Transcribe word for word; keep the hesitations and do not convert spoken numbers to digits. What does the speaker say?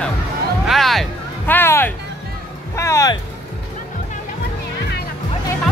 Hai rồi, hai rồi, hai rồi.